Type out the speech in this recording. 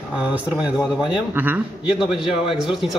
sterowania doładowaniem. Jedno będzie działało jak zwrotnica.